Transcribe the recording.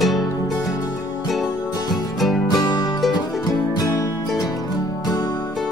(no speech)